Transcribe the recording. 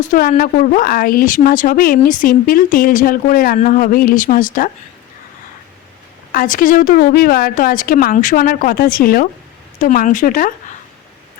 রান্না করব। আর ইলিশ মাছ হবে এমনি সিম্পল তেল ঝাল করে রান্না হবে ইলিশ মাছটা। আজকে যেহেতু রবিবার, তো আজকে মাংস আনার কথা ছিল, তো মাংসটা।